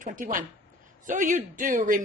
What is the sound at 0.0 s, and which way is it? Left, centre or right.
Speech, right.